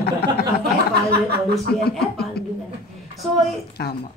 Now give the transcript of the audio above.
Ang epal will always be an epal. Yung anak. So, Tama.